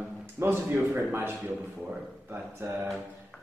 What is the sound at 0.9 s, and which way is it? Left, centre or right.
A man's voice, centre.